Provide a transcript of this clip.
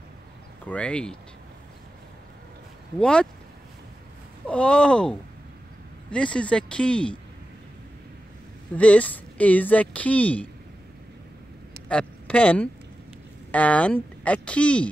Great. What? Oh, this is a key. This is a key. A pen and a key.